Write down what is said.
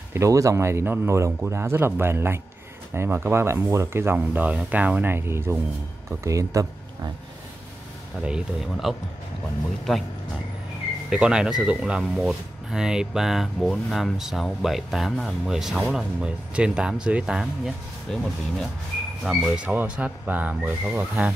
Thì đối với dòng này thì nó nồi đồng cối đá rất là bền lành. Đấy, mà các bác lại mua được cái dòng đời nó cao cái này thì dùng cực kỳ yên tâm. Đấy. Ta để ý từ những con ốc này, còn mới toanh. Đấy. Thì con này nó sử dụng là 1 2 3 4 5 6 7 8 là 16, là 10, trên 8 dưới 8 nhé, dưới một vị nữa là 16 lò sắt và 16 lò than.